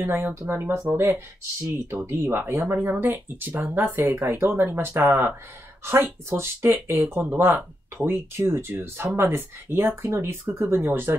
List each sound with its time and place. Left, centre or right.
0.0 s speech: right